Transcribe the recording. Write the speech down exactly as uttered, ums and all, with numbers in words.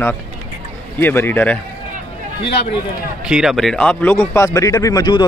ये ब्रीडर है, खीरा ब्रीडर है, खीरा ब्रीडर। आप लोगों के पास ब्रीडर भी मौजूद।